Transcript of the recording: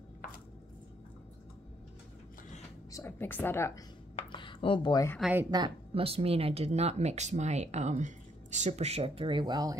So I've mixed that up. Oh boy, that must mean I did not mix my Supershift very well.